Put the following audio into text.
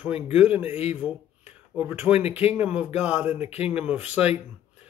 Between good and evil, or between the kingdom of God and the kingdom of Satan.